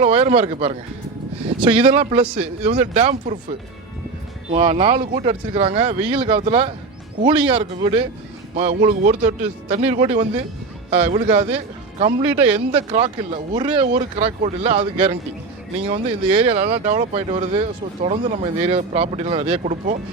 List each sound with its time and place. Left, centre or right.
0.0 s speech: right
4.5 s speech: centre